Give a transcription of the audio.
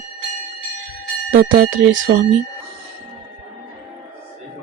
Dattatreya Swami.